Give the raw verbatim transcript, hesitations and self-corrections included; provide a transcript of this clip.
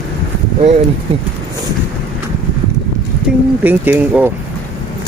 เออนี่นี่ จึงจึงจึงโอ้